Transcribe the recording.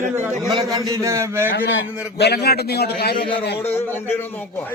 അമ്പലക്കണ്ടിന്റെ ബാക്കിൽ ബലങ്ങാട്ട് ഇങ്ങോട്ട് റോഡ് കൊണ്ടുവരുമോ നോക്കുക.